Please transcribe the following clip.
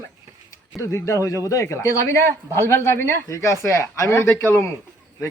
দিগদাৰ হৈ যাব দেই কেলা। তে যাবি না? ভাল ভাল যাবি না? ঠিক আছে, আমিও দেখে লমু।